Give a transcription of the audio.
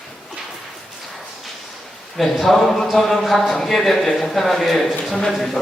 네, 다음부터는 각 단계에 대해 간단하게 좀 설명드릴.